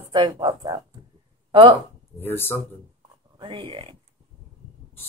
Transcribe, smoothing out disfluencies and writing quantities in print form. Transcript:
Stuff pops out. Oh. Here's something. What are you doing?